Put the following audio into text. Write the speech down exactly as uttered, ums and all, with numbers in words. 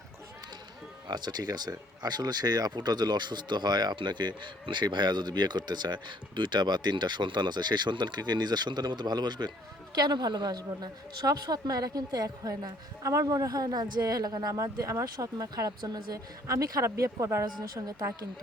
আচ্ছা ঠিক আছে। আসলে সেই আপুটা যদি অসুস্থ হয় আপনাকে, মানে সেই ভাইয়া যদি বিয়ে করতে চায়, দুইটা বা তিনটা সন্তান আছে, সেই সন্তানকে কি নিজের সন্তানের মতো ভালোবাসবেন? কেন ভালোবাসবো না? সব সৎ মায়েরা কিন্তু এক হয় না। আমার মনে হয় না যে এলাকা আমার আমার সৎ মা খারাপ জন্য যে আমি খারাপ বিহেভ করবো আরেকজনের সঙ্গে, তা কিন্তু।